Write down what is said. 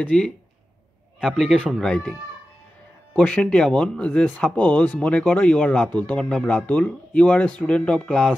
Application writing. কোশ্চেনটি এমন যে সাপোজ মনে করো you আর রাতুল, তোমার নাম Ratul, you are a student of class.